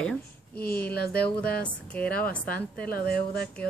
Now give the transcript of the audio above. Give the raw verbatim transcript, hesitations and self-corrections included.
Y las deudas, que era bastante la deuda que